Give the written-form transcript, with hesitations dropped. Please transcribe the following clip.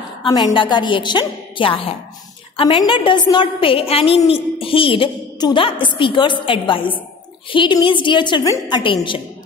Amanda का reaction क्या है। Amanda does not pay any heed to the speaker's advice. Heed means, dear children, attention.